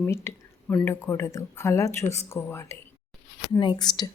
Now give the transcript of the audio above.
Limit ఉండకూడదు, అలా చూసుకోవాలి. నెక్స్ట్.